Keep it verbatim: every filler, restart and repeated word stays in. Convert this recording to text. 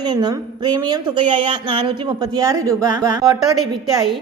നിന്നും പ്രീമിയം തുകയായ നാനൂറ്റി മുപ്പത്തിയാറ് രൂപ ഓട്ടോ ഡെബിറ്റായി.